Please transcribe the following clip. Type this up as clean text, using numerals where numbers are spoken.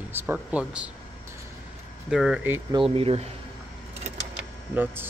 Spark plugs. They're 8mm nuts.